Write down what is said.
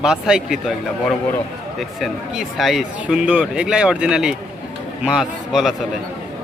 বাছাইকৃত এগুলা বড় বড়, দেখছেন কি সাইজ সুন্দর, এগুলাই অরিজিনালি মাছ বলা চলে।